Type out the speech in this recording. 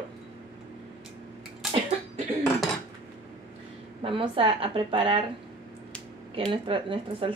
Vamos a preparar que nuestra salsa.